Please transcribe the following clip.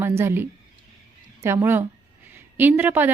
झाली. त्यामुळं इंद्रपदा.